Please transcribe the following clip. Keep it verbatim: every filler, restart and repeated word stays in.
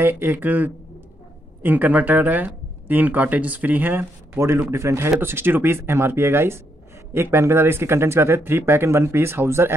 एक ink converter है, तीन कार्टेजेस फ्री हैं, body look different है। तो sixty rupees M R P है गाइस। एक पेन के अंदर इसके कंटेंट्स आते हैं three pack in one piece Hauser.